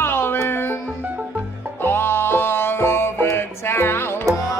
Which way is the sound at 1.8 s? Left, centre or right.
Left.